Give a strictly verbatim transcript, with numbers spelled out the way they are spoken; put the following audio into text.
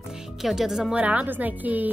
Que é o Dia dos Namorados, né? Que